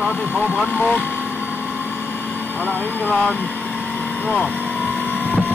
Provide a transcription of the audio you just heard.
ATV Brandenburg. Alle eingeladen. Ja.